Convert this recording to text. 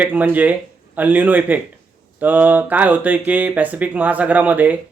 म्हणजे अल्निनो इफेक्ट. तर काय होतं आहे की पॅसिफिक महासागरामध्ये.